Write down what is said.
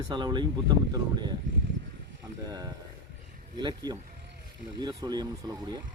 அளவுலையும் புத்தமித்தருடைய அந்த இலக்கியம், அந்த வீரசோழியம்னு சொல்லக்கூடிய